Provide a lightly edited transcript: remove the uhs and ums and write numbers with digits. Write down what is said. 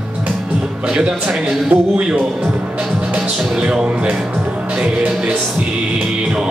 Voglio danzare nel buio, sulle onde del destino.